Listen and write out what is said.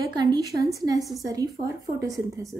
Conditions necessary for photosynthesis.